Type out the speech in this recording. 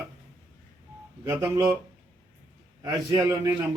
గతంలో ఆసియాలోనే నెంబర్.